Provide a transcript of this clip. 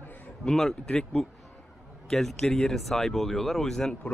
Bunlar direkt bu geldikleri yerin sahibi oluyorlar. O yüzden.